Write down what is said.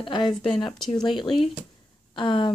I've been up to lately.